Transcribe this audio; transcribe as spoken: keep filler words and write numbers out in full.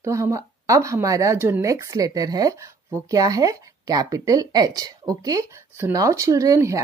तो हम अब हमारा जो नेक्स्ट लेटर है वो क्या है? Capital H. Okay, so now children.